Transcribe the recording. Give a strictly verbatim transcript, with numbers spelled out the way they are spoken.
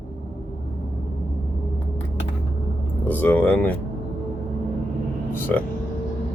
Зелений. Все.